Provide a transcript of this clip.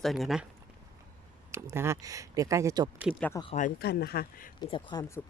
ต้นกันนะ นะคะ เดี๋ยวใกล้จะจบคลิปแล้วก็ขอให้ทุกท่านนะคะ มีแต่ความสุข